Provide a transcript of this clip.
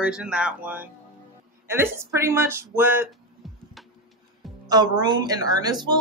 In that one. And this is pretty much what a room in Ernest will